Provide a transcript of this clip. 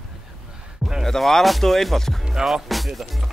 Þetta var allt of einfalt, sko. Já, ég veit það.